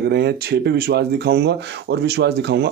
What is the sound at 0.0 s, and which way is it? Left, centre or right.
Speech, right.